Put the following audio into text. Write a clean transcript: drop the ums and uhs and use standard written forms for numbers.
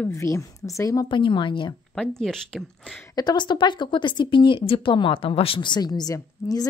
Любви, взаимопонимания, поддержки. Это выступать в какой-то степени дипломатом в вашем союзе.